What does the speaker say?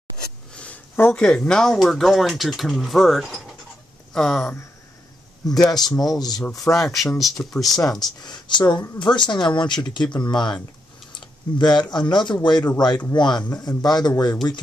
Okay, now we're going to convert decimals or fractions to percents. So first thing I want you to keep in mind that another way to write 1, and by the way, we